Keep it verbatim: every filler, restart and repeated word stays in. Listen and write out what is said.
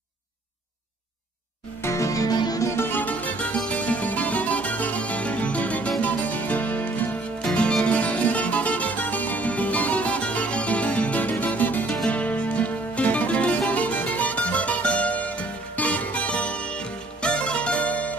(no speech)